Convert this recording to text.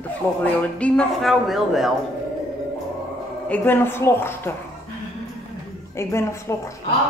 De vlog willen. Die mevrouw wil wel. Ik ben een vlogster. Ik ben een vlogster.